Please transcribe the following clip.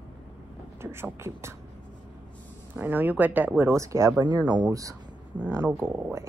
They're so cute. I know you got that little scab on your nose. That'll go away.